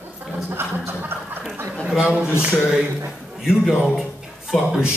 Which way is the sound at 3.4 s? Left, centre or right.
Centre.